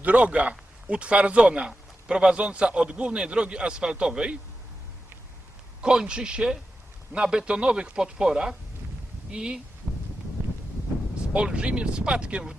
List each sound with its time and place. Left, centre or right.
0.0 s a man's voice: right
5.8 s a man's voice: centre
9.9 s a sound: centre
11.3 s a man's voice: centre